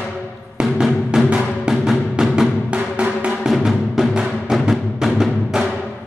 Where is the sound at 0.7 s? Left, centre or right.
Centre.